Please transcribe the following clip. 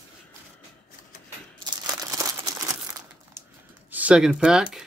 Second pack.